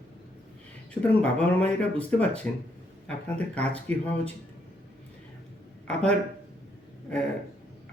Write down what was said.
সুতরাং বাবা মায়েরা বুঝতে পারছেন আপনাদের কাজ কি হওয়া উচিত। আবার।